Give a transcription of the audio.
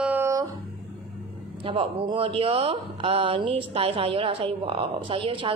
Nampak bunga dia. Ni style saya lah. Saya buat, saya cara.